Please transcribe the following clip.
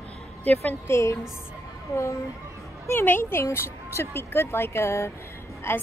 Different things. The main thing should be good, like as.